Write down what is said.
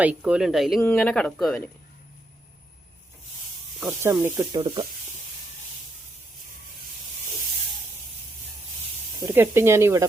വൈക്കോലുണ്ട്, അതിലിങ്ങനെ കിടക്കും അവന്. കുറച്ച് അമ്മിക്ക് ഇട്ട് കൊടുക്കാം. ഒരു കെട്ട് ഞാൻ ഇവിടെ.